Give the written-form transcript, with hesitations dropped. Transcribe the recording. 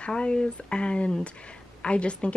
Kai's, and I just think